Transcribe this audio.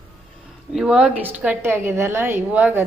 ಇವಾಗ ಇಷ್ಟು ಗಟ್ಟಿ ಆಗಿದೆ ಅಲ್ಲ, ಇವಾಗ.